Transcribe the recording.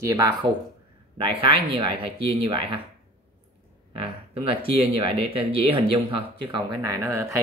Chia ba khu. Đại khái như vậy, thầy chia như vậy ha. Chúng ta chia như vậy để cho dễ hình dung thôi, chứ còn cái này nó thêm.